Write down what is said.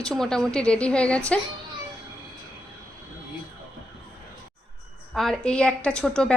কিছু মোটামুটি রেডি হয়ে গেছে। আর এই একটা ছোট।